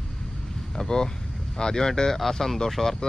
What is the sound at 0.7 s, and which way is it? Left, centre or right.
Speech, centre.